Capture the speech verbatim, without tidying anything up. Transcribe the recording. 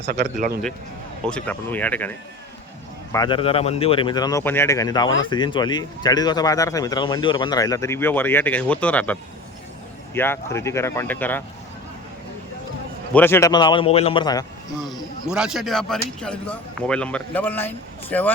असं करतील अजून ते. पाहू शकता आपण तुम्ही या ठिकाणी. बाजार जरा मंदीवर आहे मित्रांनो, पण या ठिकाणी दावा नसते त्यांचीवाली. चाळीसगावचा बाजार असा मित्रांनो, मंदीवर पण राहिला तरी व्यवहार या ठिकाणी होतच राहतात. या, खरेदी करा, कॉन्टॅक्ट करा. बोरा शेठ, आपला नाव आणि मोबाईल नंबर सांगा. मुराद शेठ व्यापारी, Chalisgaon. Mobile number? Double nine seven.